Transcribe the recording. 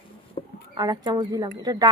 আর এক চামচ দিলাম। এটা।